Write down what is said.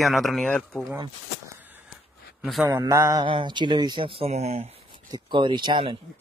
A otro nivel, pues, weón. No somos nada Chilevisión, somos Discovery Channel.